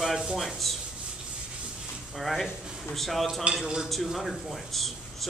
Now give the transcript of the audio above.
Points. All right, your Salatongs are worth 200 points.